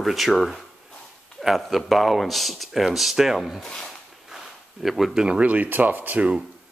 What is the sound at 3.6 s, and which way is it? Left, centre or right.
Speech, centre.